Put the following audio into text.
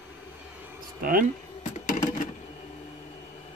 It's done.